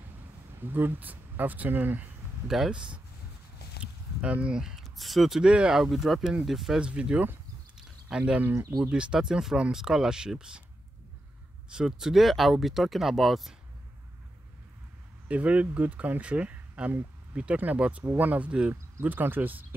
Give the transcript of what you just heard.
Good afternoon, guys. So today I'll be dropping the first video, and we'll be starting from scholarships. So today I will be talking about a very good country. I'm be talking about one of the good countries.